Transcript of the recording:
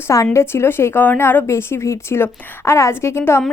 Sunday ছিল, সেই কারণে আরও বেশি ভিড় ছিল। আর আজকে কিন্তু আমরা